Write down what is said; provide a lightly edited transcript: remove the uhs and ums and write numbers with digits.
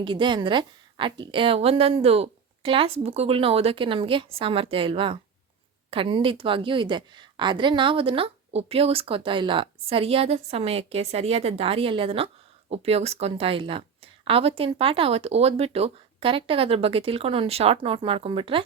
ಇದೆ ಅಂದರೆ ಒಂದೊಂದು ಕ್ಲಾಸ್ ಬುಕ್ಕುಗಳ್ನ ಓದೋಕ್ಕೆ ನಮಗೆ ಸಾಮರ್ಥ್ಯ ಇಲ್ವಾ? ಖಂಡಿತವಾಗಿಯೂ ಇದೆ. ಆದರೆ ನಾವು ಅದನ್ನು ಉಪಯೋಗಿಸ್ಕೊತಾ ಇಲ್ಲ. ಸರಿಯಾದ ಸಮಯಕ್ಕೆ ಸರಿಯಾದ ದಾರಿಯಲ್ಲಿ ಅದನ್ನು ಉಪಯೋಗಿಸ್ಕೊತಾ ಇಲ್ಲ. ಆವತ್ತಿನ ಪಾಠ ಅವತ್ತು ಓದ್ಬಿಟ್ಟು ಕರೆಕ್ಟಾಗಿ ಅದ್ರ ಬಗ್ಗೆ ತಿಳ್ಕೊಂಡು ಒಂದು ಶಾರ್ಟ್ ನೋಟ್ ಮಾಡ್ಕೊಂಬಿಟ್ರೆ.